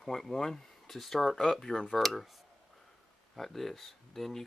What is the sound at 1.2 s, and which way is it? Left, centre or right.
Speech, centre.